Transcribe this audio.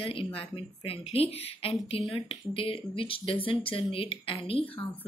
Environment friendly and which doesn't generate any harmful.